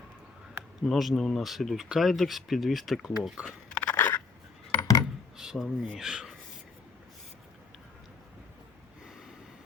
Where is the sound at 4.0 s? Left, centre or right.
Left.